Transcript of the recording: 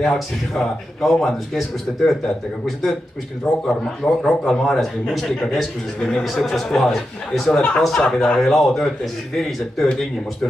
Tehakse ka kaubanduskeskuste töötajatega. Kui sa töötad kuskil Rocca al Mares või Mustika keskuses või mingis sihukeses kohas ja siis oled kassapidaja või laotöötaja, siis virised töötingimuste.